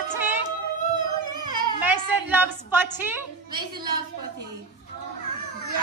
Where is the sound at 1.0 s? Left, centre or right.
Right.